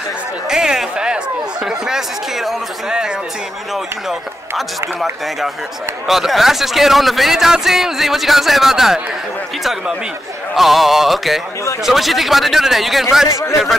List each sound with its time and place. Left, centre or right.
0.5 s a man's voice: centre
6.0 s a man's voice: centre
13.3 s a man's voice: left